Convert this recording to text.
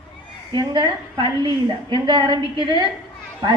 எங்க? பள்ளியில. எங்க ஆரம்பிக்குது?